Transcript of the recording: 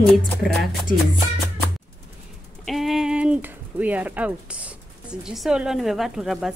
Needs practice. And we are out. So leo nimevaa tu raba.